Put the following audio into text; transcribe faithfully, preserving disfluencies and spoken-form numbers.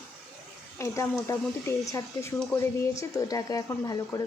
এটা মোটামুটি তেল ছাড়তে শুরু করে দিয়েছে, তো এটাকে এখন ভালো করে।